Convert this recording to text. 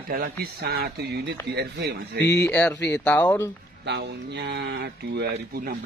Ada lagi satu unit BRV, Mas. BRV tahunnya 2016.